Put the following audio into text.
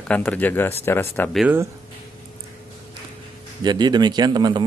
Akan terjaga secara stabil. Jadi demikian teman-teman.